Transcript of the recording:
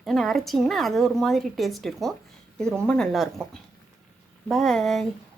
ஏன்னா அரைச்சிங்கன்னா அது ஒரு மாதிரி டேஸ்ட் இருக்கும், இது ரொம்ப நல்லாயிருக்கும். பாய்.